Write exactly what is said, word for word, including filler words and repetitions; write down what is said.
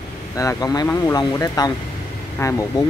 Đây là con máy mắng mu lông của Dekton hai một bốn.